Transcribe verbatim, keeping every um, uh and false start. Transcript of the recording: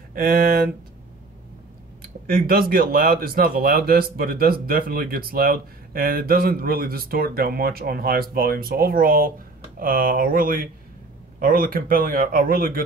And it does get loud. It's not the loudest, but it does definitely gets loud, and it doesn't really distort that much on highest volume. So overall, uh, a really, a really compelling, a, a really good.